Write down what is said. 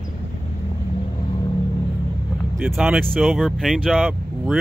The Atomic Silver paint job